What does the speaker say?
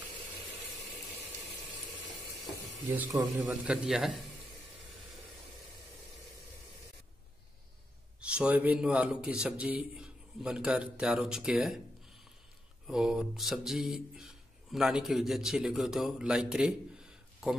Gas को हमने बंद कर दिया है। सोयाबीन व आलू की सब्जी बनकर तैयार हो चुकी है। और सब्जी बनाने की विधि अच्छी लगी हो तो लाइक करें।